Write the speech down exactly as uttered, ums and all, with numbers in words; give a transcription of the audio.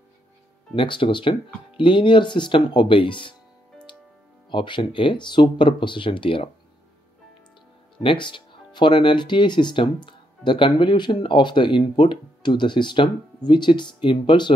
Next question, linear system obeys. Option A, superposition theorem. Next, for an L T I system, the convolution of the input to the system which its impulse